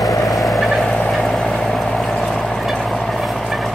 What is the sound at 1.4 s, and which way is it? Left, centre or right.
Vehicle, centre.